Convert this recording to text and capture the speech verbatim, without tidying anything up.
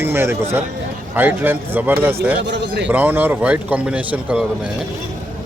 में देखो sir, height length ज़बरदस्त है। ब्राउन और white combination colour में है।